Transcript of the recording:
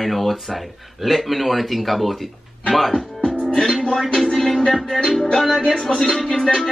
Outside. Let me know what you think about it. Mad. Any boy test the link dem dead. Gone against pussy chicken dem.